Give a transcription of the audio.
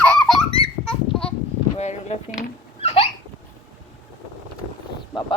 Why are you laughing? Baba.